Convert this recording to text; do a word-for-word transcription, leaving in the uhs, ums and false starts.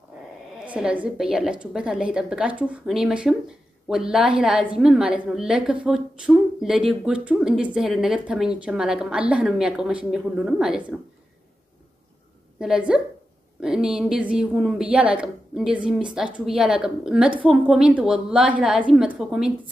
ስለዚህ በያላችሁበት አላህ ይጠብቃችሁ። እኔ መቼም ወላሂ ለአዚምም ማለት ነው ለክፎቹም ለደጎቹም እንደዚህ አይነት ነገር ተመኝቼም አላውቅም። አላህ ነው የሚያውቀው መቼም የሁሉንም ማለት ነው። ስለዚህ እኔ እንደዚህ ይሁኑም ብዬ አላውቅም። እንደዚህ የሚስጣችሁ ብዬ አላውቅም። መጥፎም comment ወላሂ ለአዚም መጥፎ comment።